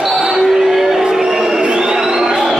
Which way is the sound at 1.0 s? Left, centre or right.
Centre.